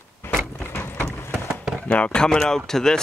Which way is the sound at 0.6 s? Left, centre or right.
Left.